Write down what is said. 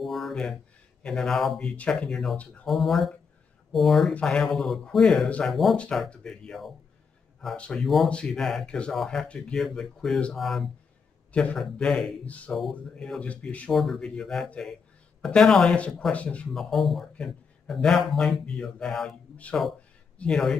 And then I'll be checking your notes and homework. Or if I have a little quiz, I won't start the video. So you won't see that because I'll have to give the quiz on different days. So it'll just be a shorter video that day. But then I'll answer questions from the homework, and that might be of value. So, you know,